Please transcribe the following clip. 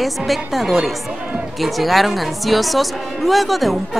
Espectadores que llegaron ansiosos luego de un